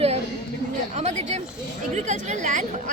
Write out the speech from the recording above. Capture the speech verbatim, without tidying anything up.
আমাদের যে agricultural land.